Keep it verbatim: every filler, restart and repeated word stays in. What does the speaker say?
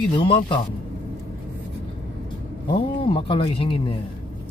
너무 많다. 어, 맛깔나게 생겼네.